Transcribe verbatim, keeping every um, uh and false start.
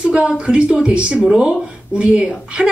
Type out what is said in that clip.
예수가 그리스도 되심으로 우리의 하나.